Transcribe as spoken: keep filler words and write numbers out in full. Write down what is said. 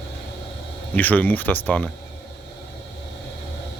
І що, і муфта стане.